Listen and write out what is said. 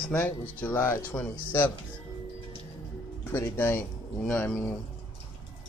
Night was July 27th. Pretty night, you know what I mean?